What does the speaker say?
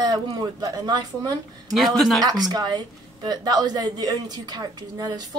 One more, like the knife woman. Yeah, the knife woman. Axe guy. But that was the only two characters. Now there's four.